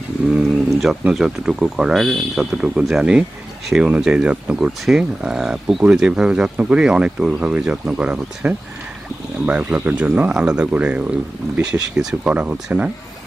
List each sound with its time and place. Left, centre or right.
1.1 s speech: centre